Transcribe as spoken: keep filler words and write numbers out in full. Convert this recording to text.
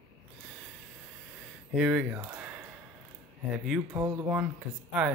Here we go. Have you pulled one? Because I